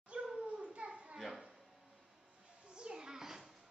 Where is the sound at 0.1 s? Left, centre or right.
Right.